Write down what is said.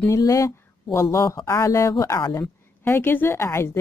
الله، والله أعلى وأعلم. هكذا أعزائي.